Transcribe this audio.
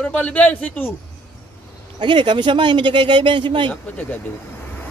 Baru beli bensin itu. Agini kami sa mai, majagai-gai bensin mai. Apa jaga bensin?